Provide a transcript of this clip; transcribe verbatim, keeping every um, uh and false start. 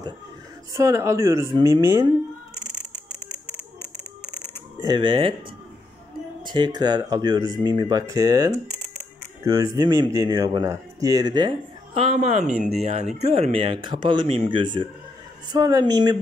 Sonra alıyoruz mimin. Evet. Tekrar alıyoruz mimi, bakın. Gözlü mim deniyor buna. Diğeri de ama mimdi, yani görmeyen kapalı mim gözü. Sonra mimi.